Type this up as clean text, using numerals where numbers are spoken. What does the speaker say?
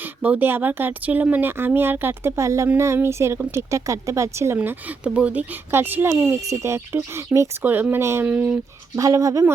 বৌদি আবার কাটছিল, মানে আমি আর কাটতে পারলাম না, আমি সেরকম ঠিকঠাক কাটতে পারছিলাম না। তো বৌদি কাটছিল, আমি মিক্সিতে একটু মিক্স করে মানে ভালোভাবে।